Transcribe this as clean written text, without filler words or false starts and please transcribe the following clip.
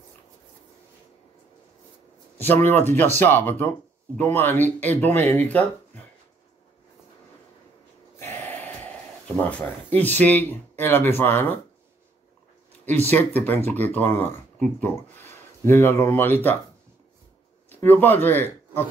Siamo arrivati già sabato, domani è domenica. Insomma, il 6 è la Befana, il 7 penso che torna tutto nella normalità. Mio padre ha